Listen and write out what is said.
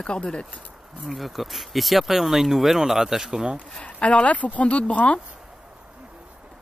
Cordelette. D'accord. Et si après on a une nouvelle, on la rattache comment? Alors là, il faut prendre d'autres brins.